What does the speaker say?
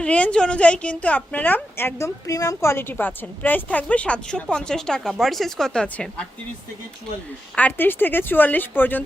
Range অনুযায়ী কিন্তু আপনারা একদম প্রিমিয়াম কোয়ালিটি পাচ্ছেন। প্রাইস থাকবে 750 টাকা। বডি সাইজ কত আছে? 38 থেকে 44। 38 থেকে 44 পর্যন্ত।